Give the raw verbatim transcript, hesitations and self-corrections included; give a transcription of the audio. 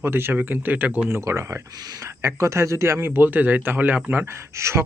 হিসাবে কিন্তু এটা গণ্য করা হয়। এক কথায় যদি আমি বলতে যাই, তাহলে আপনার।